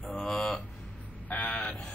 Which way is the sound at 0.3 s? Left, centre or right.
Centre.